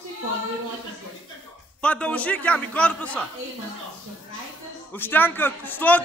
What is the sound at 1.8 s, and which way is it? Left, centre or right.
Speech, centre.